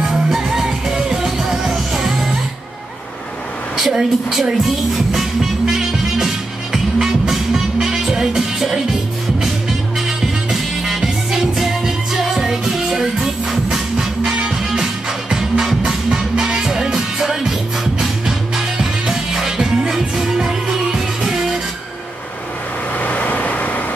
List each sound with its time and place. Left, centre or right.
0.0 s music: centre
3.7 s music: centre
9.9 s music: centre
22.9 s vehicle: left